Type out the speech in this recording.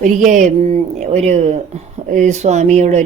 ഒരിക്കൽ ഒരു സ്വാമിയോട്.